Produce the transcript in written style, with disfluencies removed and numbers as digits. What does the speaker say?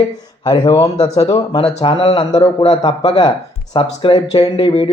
హరి ఓం తత్సతు. మన ఛానల్ని అందరూ కూడా తప్పక సబ్స్క్రైబ్ చేయండి. వీడియో.